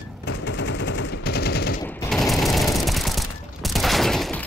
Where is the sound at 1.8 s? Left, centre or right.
Centre.